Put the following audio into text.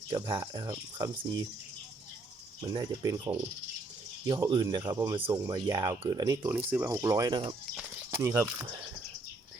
กระบะนะครับค้ำซี มันน่าจะเป็นของ ยี่ห้ออื่นนะครับ เพราะมันส่งมายาวเกิน อันนี้ตัวนี้ซื้อมา600นะครับ นี่ครับ